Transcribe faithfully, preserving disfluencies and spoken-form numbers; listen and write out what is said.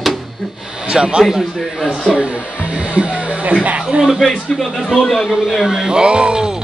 Chavala. Dangerous Dirty Mess. Sorry, dude. Over on the bass, give it up. That's Mo Dog over there, man. Oh.